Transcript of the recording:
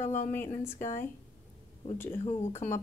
A low maintenance guy who will come up.